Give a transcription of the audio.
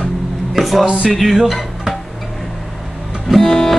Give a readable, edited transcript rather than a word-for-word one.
Oh, c'est dur.